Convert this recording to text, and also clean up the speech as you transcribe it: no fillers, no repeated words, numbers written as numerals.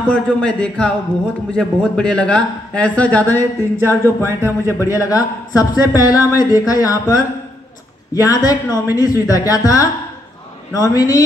पर जो मैं देखा वो बहुत मुझे बहुत बढ़िया लगा। ऐसा ज़्यादा नहीं, 3-4 जो पॉइंट है मुझे बढ़िया लगा। सबसे पहला मैं देखा यहाँ पर, यहाँ था एक नॉमिनी सुविधा। क्या था? नॉमिनी।